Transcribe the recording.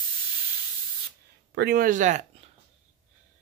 Pretty much that.